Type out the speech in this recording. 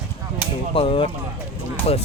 ดูเปิด เปิด